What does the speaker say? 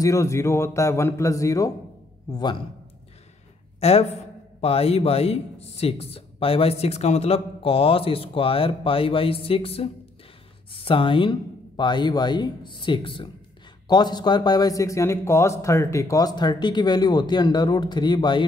0 0 होता है, 1 plus 0 1। F pi by 6, pi by 6 का मतलब cos square pi by 6 sine pi by 6। Cos square pi by 6 यानी cos 30, cos 30 की value होती है अंडर रूट 3 by.